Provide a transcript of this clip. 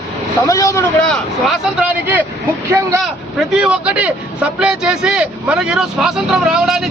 సమయోధుడు కూడా స్వాతంత్రానికి ముఖ్యంగా ప్రతి ఒక్కటి సప్లై చేసి మనకి ఈరోజు స్వాతంత్రం రావడానికి.